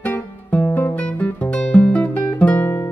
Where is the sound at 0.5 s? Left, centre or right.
Left.